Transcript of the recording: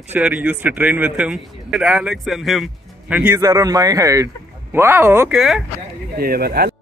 He used to train with him. Alex and him, and he's around my height. Wow, okay. Yeah, but Alex.